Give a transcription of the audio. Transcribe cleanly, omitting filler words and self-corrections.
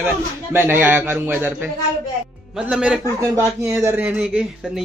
मैं नहीं आया करूंगा इधर पे, मतलब मेरे कुछ दिन बाकी हैं इधर रहने के, फिर नहीं।